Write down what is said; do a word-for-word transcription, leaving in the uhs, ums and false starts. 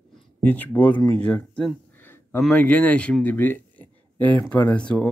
Hiç bozmayacaktın. Ama gene şimdi bir ev parası.